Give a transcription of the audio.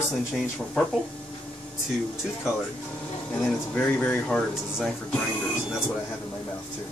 Porcelain changed from purple to tooth color, and then it's very, very hard. It's designed for grinders, and that's what I have in my mouth too.